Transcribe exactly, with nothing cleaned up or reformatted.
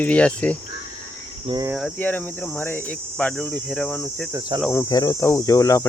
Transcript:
રહ્યા છે. ને અત્યારે મિત્રો મારે એક પાડવડી ફેરવવાનું છે, તો ચાલો હું ફેરવતા હું જો. આપણે.